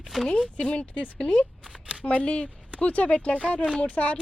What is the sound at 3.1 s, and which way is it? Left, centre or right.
Speech, left.